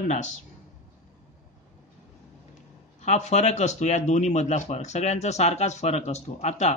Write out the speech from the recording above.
50. हा फरक असतो, या दोन्हीमधला फरक सगळ्यांचा सारखाच फरक असतो. आता.